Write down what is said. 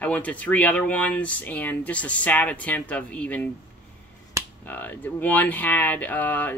I went to three other ones, and just a sad attempt of even... One had